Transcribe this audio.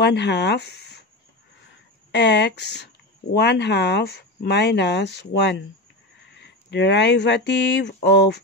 1/2 x 1/2 minus 1. Derivative of